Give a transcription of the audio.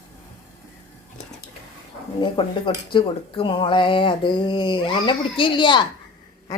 എന്നെ കൊണ്ട് കുറച്ച് കൊടുക്ക് മോളെ. അത് എന്നെ പിടിക്കില്ല.